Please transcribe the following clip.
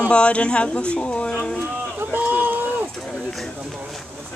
Gumball I didn't have before. Gumball!